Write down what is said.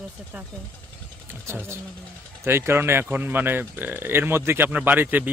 গেছে তাকে। আচ্ছা আচ্ছা। তো এই কারণে এখন মানে এর মধ্যে কি আপনার বাড়িতে বিয়ে?